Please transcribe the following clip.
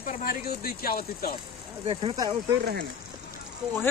प्रभारी के देख के आवत तब देखने तो उतर रहे ना। तो।